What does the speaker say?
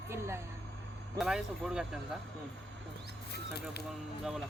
किल्ला आहे. मला आहे सपोर्ट घरच्यांचा, सगळं बघून जावं लागतं.